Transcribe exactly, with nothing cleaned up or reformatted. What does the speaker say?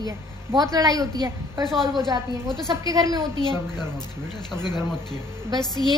है, बहुत लड़ाई होती है पर सॉल्व हो जाती है, वो तो सबके घर में होती है। सबके घर में होती है बेटा, सबके घर में होती है। बस ये।